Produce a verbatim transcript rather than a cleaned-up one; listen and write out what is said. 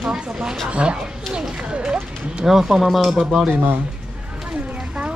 好，走吧。好。要放妈妈的包包里吗？放你的包。